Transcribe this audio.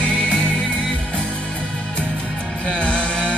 Cara.